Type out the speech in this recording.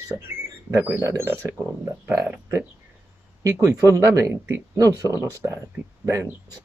Da quella della seconda parte, i cui fondamenti non sono stati ben